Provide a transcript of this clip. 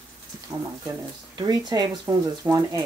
Oh my goodness. 3 tablespoons is 1 egg.